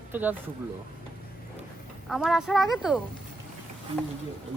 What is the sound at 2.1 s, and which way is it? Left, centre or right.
Speech, centre.